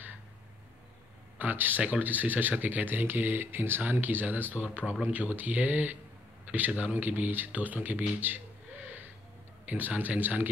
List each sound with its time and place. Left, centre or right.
1.4 s speech: right
9.7 s speech: right